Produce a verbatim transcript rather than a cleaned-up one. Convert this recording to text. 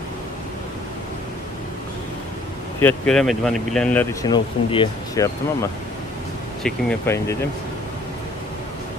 Fiyat göremedim. Hani bilenler için olsun diye şey yaptım ama çekim yapayım dedim.